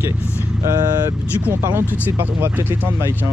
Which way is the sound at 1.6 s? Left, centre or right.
Right.